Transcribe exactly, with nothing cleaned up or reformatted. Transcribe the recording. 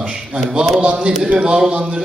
Yani var olan nedir ve var olanların